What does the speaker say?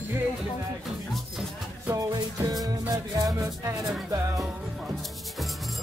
Zo eentje met remmen en een bel.